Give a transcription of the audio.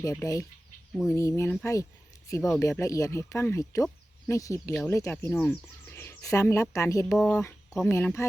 แบบใด มื้อนี้แม่ลำไพสิเว้าแบบละเอียดให้ฟังให้จบในคลิปเดียวเลยจ้าพี่น้อง สำหรับการเฮ็ดบ่อของแม่ลำไพ